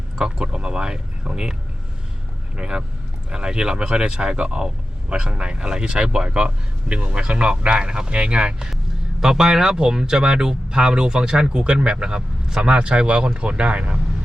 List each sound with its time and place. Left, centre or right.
0.2 s speech: centre
2.6 s speech: centre
9.2 s speech: centre